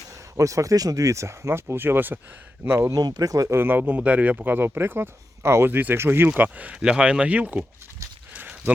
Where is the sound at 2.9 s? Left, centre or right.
Right.